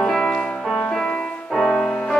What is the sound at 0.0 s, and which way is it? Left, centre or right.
Music, centre.